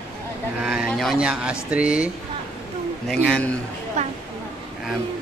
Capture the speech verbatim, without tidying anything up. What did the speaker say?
Nah, Nyonya Astri dengan uh,